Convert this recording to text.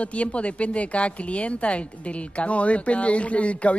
Tiempo depende de cada clienta, del cabello. No, depende el cabello.